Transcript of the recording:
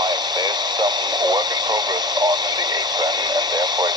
There's some work in progress on the apron, and therefore.